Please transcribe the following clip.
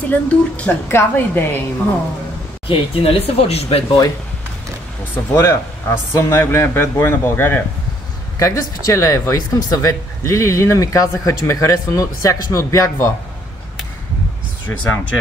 Ляндурки. Такава идея имам. Хей, ти нали се водиш bad boy? Какво се водя? Аз съм най-големият bad boy на България. Как да спечеля Ева? Искам съвет. Лили и Лина ми казаха, че ме харесва, но сякаш ме отбягва. Слушай сега, момче.